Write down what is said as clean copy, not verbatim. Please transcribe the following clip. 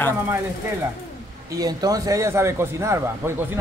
La mamá de la Estela. Y entonces ella sabe cocinar, va, porque cocina.